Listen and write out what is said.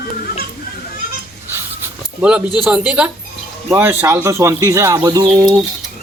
બોલો, બીજું શાંતિ કા? બસ, હાલ તો શાંતિ છે આ બધું.